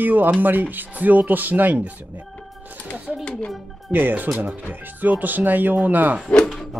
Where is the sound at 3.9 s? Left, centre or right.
Right.